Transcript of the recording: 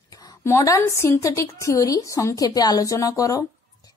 Modern synthetic theory সংক্ষেপে আলোচনা করো।